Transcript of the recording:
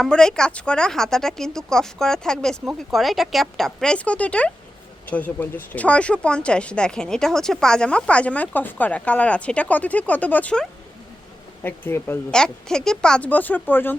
Embroidery কাজ করা, হাতাটা কিন্তু কফ করা থাকবে, স্মোকি করা। এটা ক্যাপটা প্রাইস কত এটার? 650 টাকা। 650। দেখেন এটা হচ্ছে পাজামা, পাজামায় কফ করা, কালার আছে। এটা কত থেকে কত বছর? 1 থেকে 5 বছর। 1 থেকে 5 বছর পর্যন্ত।